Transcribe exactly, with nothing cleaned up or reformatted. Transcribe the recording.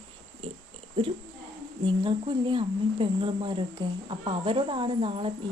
ഒരു നിങ്ങൾക്കും ഇല്ലേ അമ്മയും പെങ്ങളുമാരൊക്കെ? അപ്പോൾ അവരോടാണ് നാളെ.